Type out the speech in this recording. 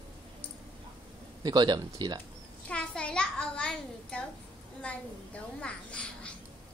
呢個就唔知啦。太細粒，我揾唔到，問唔到媽媽。